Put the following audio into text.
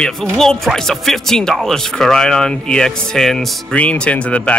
We have a low price of $15. Koraidon EX tins, green tins in the back.